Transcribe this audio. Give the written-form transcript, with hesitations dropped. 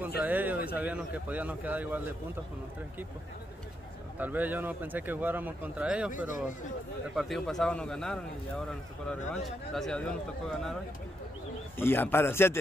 Contra ellos y sabíamos que podíamos quedar igual de puntos con los tres equipos. Tal vez yo no pensé que jugáramos contra ellos, pero el partido pasado nos ganaron y ahora nos tocó la revancha. Gracias a Dios nos tocó ganar hoy. Y para hacerte.